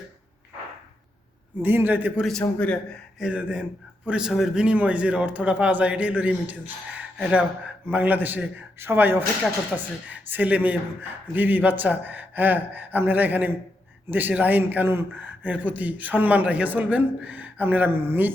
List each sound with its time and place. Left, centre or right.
1.6 s a man's voice: right
2.4 s a man's voice: centre
3.2 s a man's voice: centre
7.9 s a man's voice: right